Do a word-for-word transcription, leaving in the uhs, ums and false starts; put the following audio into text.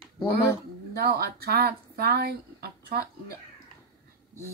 One more. No, I'm trying to find. I'm trying.